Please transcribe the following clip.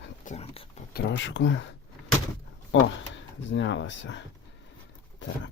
Так, потрошку. О, знялося. Так.